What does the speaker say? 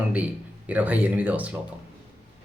నుండి 28వ శ్లోకం.